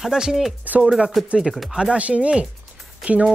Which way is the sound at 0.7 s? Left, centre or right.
Right.